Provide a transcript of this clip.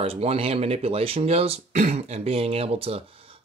As one-hand manipulation goes and being able to